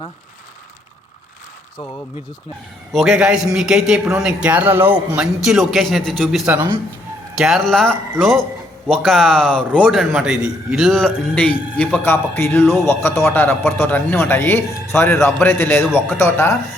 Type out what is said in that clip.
So మీరు చూసుకునే. Okay guys, మీకైతే ఇప్పుడు నేను కేరళలో ఒక మంచి లొకేషన్ అయితే చూపిస్తాను. కేరళలో ఒక రోడ్ అనమాట ఇది. ఇల్లు అంటే ఈ పక్క ఆ పక్క ఇల్లులు, ఒక్క తోట, రబ్బర్ తోట అన్నీ ఉంటాయి. సారీ, రబ్బర్ అయితే లేదు, ఒక్క తోట.